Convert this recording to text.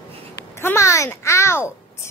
Come on, out!